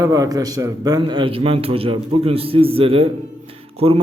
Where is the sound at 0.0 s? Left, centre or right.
Centre.